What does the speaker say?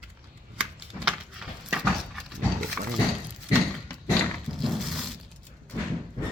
Liko pa rin.